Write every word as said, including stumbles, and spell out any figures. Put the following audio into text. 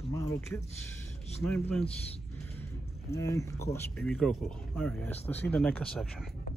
The model kits, Slimelings, and of course, Baby Grogu. All right, guys, let's see the NECA section.